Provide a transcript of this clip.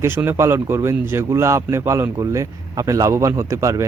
শুনে পালন করবেন যেগুলো আপনি পালন করলে আপনি লাভবান হতে পারবেন।